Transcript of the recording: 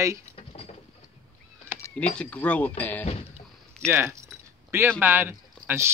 You need to grow up here. Yeah. Be a man and.